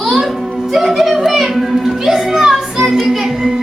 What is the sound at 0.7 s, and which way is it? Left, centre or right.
Music, centre.